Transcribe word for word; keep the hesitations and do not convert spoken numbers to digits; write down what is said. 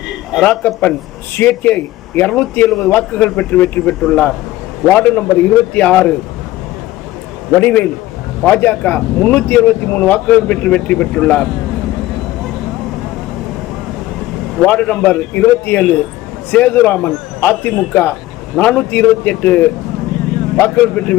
ராக்கப்பன் சுயேட்சை இருநூத்தி எழுபது வாக்குகள் பெற்று வெற்றி பெற்றுள்ளார். வார்டு நம்பர் இருபத்தி ஆறு வடிவேல் பாஜக முன்னூற்றி அறுபத்தி மூணு வாக்குகள் பெற்று வெற்றி பெற்றுள்ளார். வார்டு நம்பர் இருபத்தி ஏழு சேதுராமன் அதிமுக நானூற்றி இருபத்தி எட்டு வாக்குகள் பெற்று.